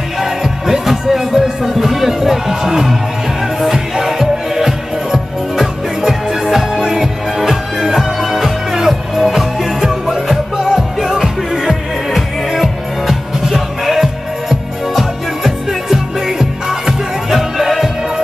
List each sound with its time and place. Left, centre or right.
0.2 s music: centre